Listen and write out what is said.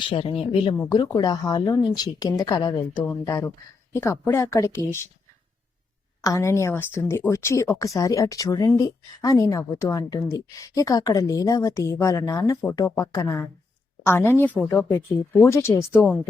శరణ్య వీళ్ళు ముగ్గురు కూడా హాల్లో నుంచి కిందకి అలా వెళ్తూ ఉంటారు. ఇక అప్పుడే అక్కడికి అనన్య వస్తుంది. వచ్చి ఒక్కసారి అటు చూడండి అని నవ్వుతూ అంటుంది. ఇక అక్కడ లీలావతి వాళ్ళ నాన్న ఫోటో పక్కన అనన్య ఫోటో పెట్టి పూజ చేస్తూ ఉంటుంది.